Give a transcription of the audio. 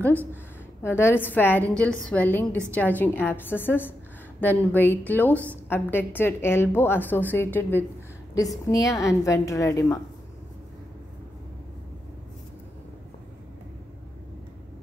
There is pharyngeal swelling, discharging abscesses, then weight loss, abducted elbow associated with dyspnea and ventral edema.